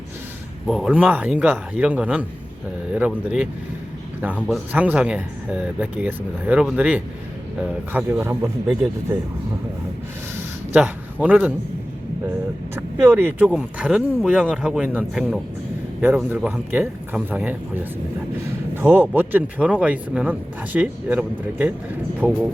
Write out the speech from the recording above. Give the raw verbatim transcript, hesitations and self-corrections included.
뭐 얼마인가 이런 거는 에, 여러분들이 그냥 한번 상상에 에, 맡기겠습니다. 여러분들이 에, 가격을 한번 매겨주세요. 자, 오늘은 에, 특별히 조금 다른 모양을 하고 있는 백로 여러분들과 함께 감상해 보셨습니다. 더 멋진 변화가 있으면은 다시 여러분들에게 보고.